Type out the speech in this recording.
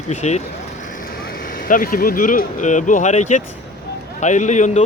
Bir şehir. Tabii ki bu hareket hayırlı yönde.